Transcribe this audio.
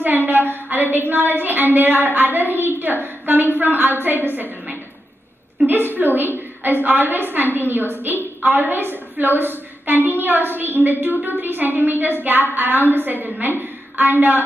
And other technology, and there are other heat coming from outside the settlement. This fluid is always continuous. It always flows continuously in the 2 to 3 centimeters gap around the settlement, and